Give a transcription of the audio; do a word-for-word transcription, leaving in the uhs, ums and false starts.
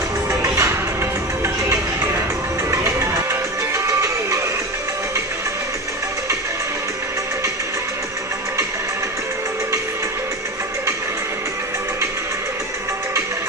Station. Change here for